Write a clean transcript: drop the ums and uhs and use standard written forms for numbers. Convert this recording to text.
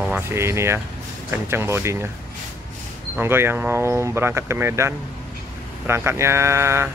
Masih ini ya, kenceng bodinya. Monggo yang mau berangkat ke Medan, berangkatnya.